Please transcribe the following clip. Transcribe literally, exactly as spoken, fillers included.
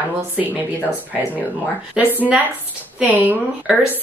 We'll see, maybe they'll surprise me with more. This next thing, Ursa.